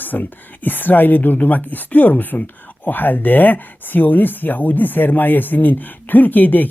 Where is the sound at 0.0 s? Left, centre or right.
Left.